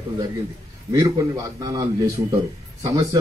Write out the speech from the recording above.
జరిగింది. మీరు కొన్ని వాగ్దానాలు చేసి ఉంటారు. సమస్య.